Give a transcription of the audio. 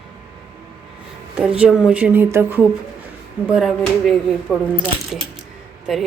तर जम्मूची इथं खूप बराबरी वेगळी पडून जाते. तर.